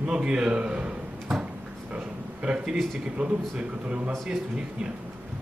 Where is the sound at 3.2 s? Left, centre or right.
Right.